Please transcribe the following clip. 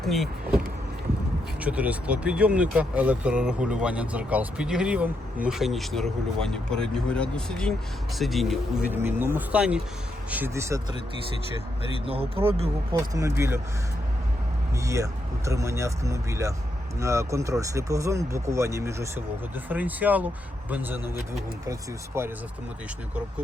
Чотири склопідйомника, електрорегулювання дзеркал з підігрівом, механічне регулювання переднього ряду сидінь, сидіння у відмінному стані, 63 тисячі рідного пробігу по автомобілю. Є утримання автомобіля, контроль сліпих зон, блокування міжосьового диференціалу, бензиновий двигун працює в парі з автоматичною коробкою.